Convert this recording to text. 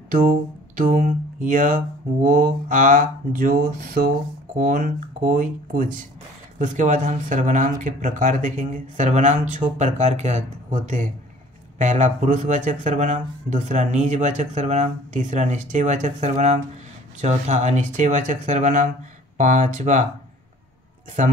तू, तुम, यह, वो, आ, जो, सो, कौन, कोई, कुछ। उसके बाद हम सर्वनाम के प्रकार देखेंगे। सर्वनाम 6 प्रकार के होते हैं। पहला पुरुषवाचक सर्वनाम, दूसरा निजवाचक सर्वनाम, तीसरा निश्चयवाचक सर्वनाम, चौथा अनिश्चयवाचक सर्वनाम, पांचवा।